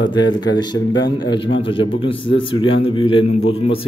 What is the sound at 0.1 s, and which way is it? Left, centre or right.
A man's voice, centre.